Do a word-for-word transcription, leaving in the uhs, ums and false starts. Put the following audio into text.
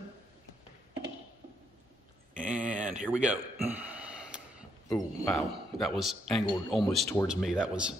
And here we go. Oh, wow. That was angled almost towards me. That was